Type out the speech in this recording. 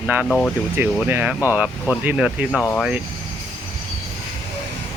นาโนจิ๋วๆเนี่ยฮะเหมาะกับคนที่เนื้อที่น้อย